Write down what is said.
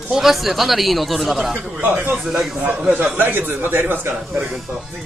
高画質でかなりいいノズルだから。あ、そうですね、来月、はい、お願いします。来月またやりますから、ヒカル君と。